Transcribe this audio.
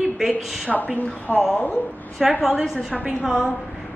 Big shopping haul. Should I call this a shopping haul?